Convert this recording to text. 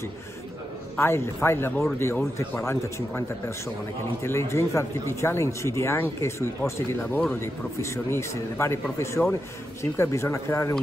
Fa il lavoro di oltre 40-50 persone, che l'intelligenza artificiale incide anche sui posti di lavoro dei professionisti, delle varie professioni, significa che bisogna creare un